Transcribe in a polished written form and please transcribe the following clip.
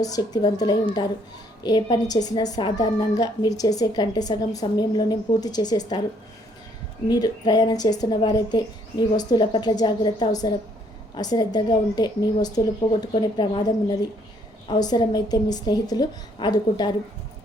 శక్తివంతులై ఉంటారు. ఏ పని చేసినా సాధారణంగా మీరు చేసే కంటే సగం సమయంలోనే పూర్తి చేసేస్తారు. మీరు ప్రయాణం చేస్తున్న వారైతే మీ వస్తువుల పట్ల జాగ్రత్త అవసరం. అశ్రద్ధగా ఉంటే మీ వస్తువులు పోగొట్టుకునే ప్రమాదం ఉన్నది. అవసరమైతే మీ స్నేహితులు ఆదుకుంటారు.